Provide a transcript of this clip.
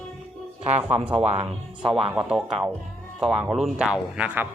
ค่าความสว่างสว่างกว่าตัวเก่า สว่างกว่ารุ่นเก่านะครับ